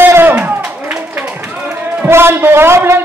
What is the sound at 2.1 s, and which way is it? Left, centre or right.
Speech, right.